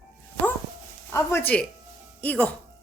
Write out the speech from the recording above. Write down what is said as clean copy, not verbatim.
어? 아버지, 이거.